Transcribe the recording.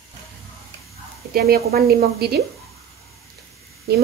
এতিয়া আমি অকণমান নিমখ দি দিম।